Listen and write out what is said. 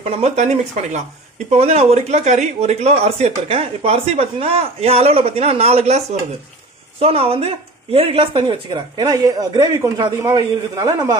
இப்போ நம்ம தண்ணி மிக்ஸ் பண்ணிக்கலாம். இப்போ வந்து நான் 1 கிலோ கறி 1 கிலோ அரிசி எடுத்திருக்கேன். இப்போ அரிசி பார்த்தீங்கன்னா என் அளவில் பார்த்தீங்கன்னா 4 கிளாஸ் வருது. ஸோ நான் வந்து 7 கிளாஸ் தண்ணி வச்சுக்கிறேன். ஏன்னா கிரேவி கொஞ்சம் அதிகமாகவே இருக்கிறதுனால நம்ம